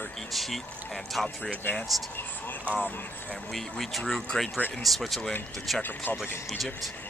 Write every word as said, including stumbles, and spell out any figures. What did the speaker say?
Each heat and top three advanced. Um, and we, we drew Great Britain, Switzerland, the Czech Republic, and Egypt.